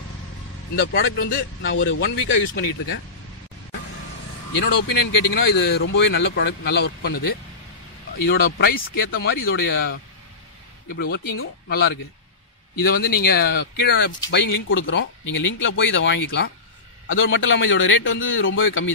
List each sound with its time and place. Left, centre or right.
0.7 s speech: left
4.8 s speech: left
5.3 s speech: left
8.2 s speech: left
15.2 s speech: left
15.6 s speech: left